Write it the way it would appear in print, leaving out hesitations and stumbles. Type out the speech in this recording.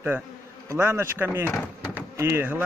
Планочками и.